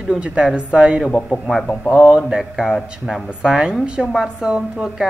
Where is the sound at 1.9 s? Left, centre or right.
Centre.